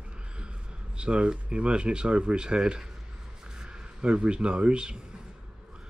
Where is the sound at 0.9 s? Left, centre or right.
Right.